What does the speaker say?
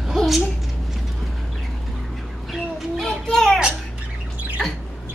Right there.